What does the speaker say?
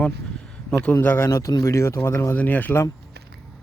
নতুন জায়গায় নতুন ভিডিও তোমাদের মাঝে নিয়ে আসলাম।